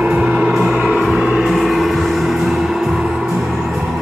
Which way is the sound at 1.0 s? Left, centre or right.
Centre.